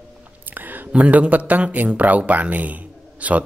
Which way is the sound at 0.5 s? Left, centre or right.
Right.